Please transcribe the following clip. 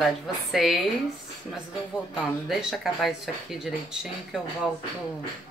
De vocês, mas eu tô voltando. Deixa acabar isso aqui direitinho que eu volto.